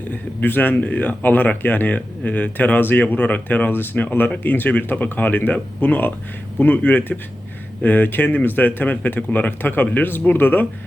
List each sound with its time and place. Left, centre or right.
0.1 s speech: left